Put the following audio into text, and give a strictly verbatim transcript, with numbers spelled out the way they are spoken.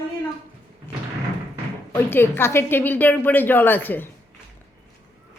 ওই কাঁচের টেবিলটার উপরে জল আছে।